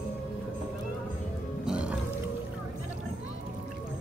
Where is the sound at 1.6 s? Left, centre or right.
Centre.